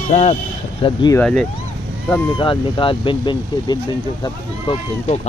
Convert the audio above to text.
सब सब्जी वाले सब निकाल निकाल बिन बिन के सब इनको।